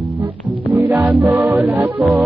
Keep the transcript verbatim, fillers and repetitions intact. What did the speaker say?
Mirando la